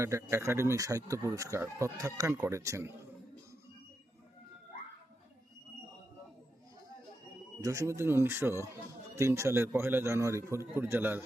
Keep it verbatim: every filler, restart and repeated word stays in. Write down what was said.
Academy সাহিত্য পুরস্কার প্রত্যাখ্যান করেছেন। জসীমউদ্দীন উনিশশো তিন সালের পহেলা জানুয়ারি ফরিদপুর জেলার।